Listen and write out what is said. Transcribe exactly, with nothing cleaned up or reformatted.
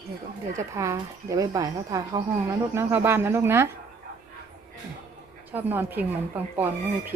เดี๋ยวเดี๋ยวจะพา เดี๋ยวบ่ายๆเขาพาเข้าห้องนะลูกนะเข้าบ้านนะลูกนะ ชอบนอนพิงเหมือนปังปอนไม่มีพิง